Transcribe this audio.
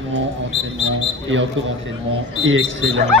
Entraînement et encore entraînement et excellent.